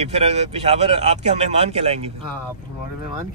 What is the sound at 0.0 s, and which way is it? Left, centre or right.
Speech, right.